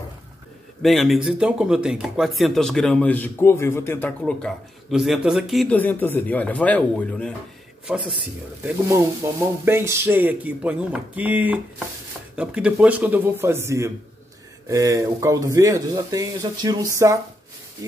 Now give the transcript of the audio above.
Bem, amigos, então como eu tenho aqui 400 gramas de couve, eu vou tentar colocar 200 aqui e 200 ali. Olha, vai a olho, né? Eu faço assim, olha, pego uma mão bem cheia aqui, ponho uma aqui. Tá? Porque depois, quando eu vou fazer o caldo verde, eu já tiro um saco.